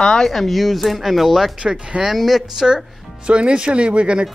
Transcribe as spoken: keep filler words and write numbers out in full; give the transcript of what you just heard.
I am using an electric hand mixer. So initially we're gonna